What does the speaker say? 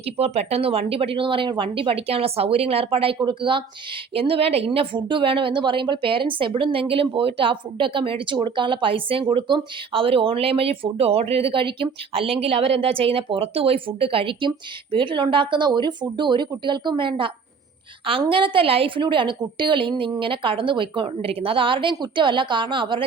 എനിക്കിപ്പോൾ പെട്ടെന്ന് വണ്ടി പഠിക്കണമെന്ന് പറയുമ്പോൾ വണ്ടി പഠിക്കാനുള്ള സൗകര്യങ്ങൾ ഏർപ്പാടാക്കി കൊടുക്കുക. എന്ന് വേണ്ട, ഇന്ന ഫുഡ് വേണം എന്ന് പറയുമ്പോൾ പേരൻസ് എവിടുന്നെങ്കിലും പോയിട്ട് ആ ഫുഡൊക്കെ മേടിച്ച് കൊടുക്കാനുള്ള പൈസയും കൊടുക്കും. അവർ ഓൺലൈൻ വഴി ഫുഡ് ഓർഡർ ചെയ്ത് കഴിക്കും. അല്ലെങ്കിൽ അവരെന്താണ് ചെയ്യുന്നത്? പുറത്ത് പോയി ഫുഡ് കഴിക്കും. വീട്ടിലുണ്ടാക്കുന്ന ഒരു ഫുഡും ഒരു കുട്ടികൾക്കും വേണ്ട. അങ്ങനത്തെ ലൈഫിലൂടെയാണ് കുട്ടികൾ ഇന്നിങ്ങനെ കടന്നു പോയിക്കൊണ്ടിരിക്കുന്നത്. അത് ആരുടെയും കുറ്റമല്ല, കാരണം അവരുടെ.